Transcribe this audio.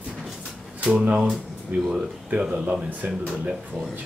So now we will take out the alarm and send to the lab for